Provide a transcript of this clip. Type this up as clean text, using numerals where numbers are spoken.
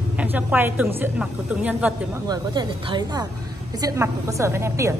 Em sẽ quay từng diện mặt của từng nhân vật để mọi người có thể thấy là cái diện mặt của cơ sở bên em tỉa.